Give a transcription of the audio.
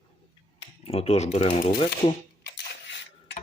Отож, беремо рулетку.